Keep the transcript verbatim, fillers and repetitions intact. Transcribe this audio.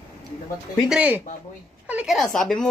Hindi naman Pedre! Baboy. Halika na, sabi mo.